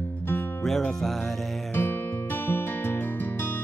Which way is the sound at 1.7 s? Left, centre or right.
Left.